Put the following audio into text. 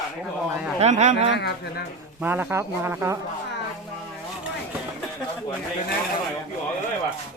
แพมแพมแพม ครับเชิญนั่ง มาแล้วครับ มาแล้วครับ พี่อ๋อเอ้ยว่ะ